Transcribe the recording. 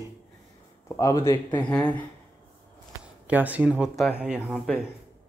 तो अब देखते हैं क्या सीन होता है यहाँ पे।